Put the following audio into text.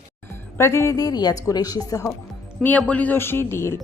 प्रतिनिधी रियाज कुरेशीसह मी अबोली जोशी, DLP.